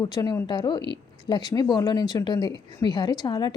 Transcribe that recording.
కూర్చొని ఉంటారు. లక్ష్మి బోన్లో నించుంటుంది. విహారీ చాలా.